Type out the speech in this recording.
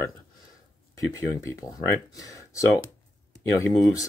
Pew-pewing people, right? So, you know, he moves.